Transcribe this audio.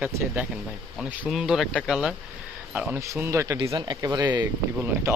দেখাচ্ছে। দেখেন ভাই, অনেক সুন্দর একটা কালার আর অনেক সুন্দর একটা ডিজাইন, একেবারে কি বলবো একটা।